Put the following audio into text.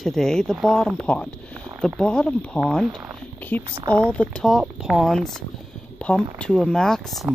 Today, the bottom pond. The bottom pond keeps all the top ponds pumped to a maximum.